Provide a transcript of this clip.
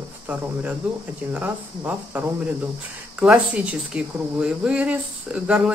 Втором ряду, один раз во втором ряду. Классический круглый вырез.